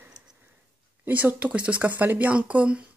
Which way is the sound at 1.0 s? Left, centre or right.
Right.